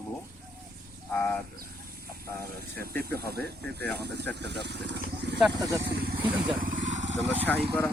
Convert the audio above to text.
আর আপনার হচ্ছে পেঁপে হবে। পেঁপে আমাদের চারটা জাত। চারটা জাত কি কি জাত? হলো শাহি করা।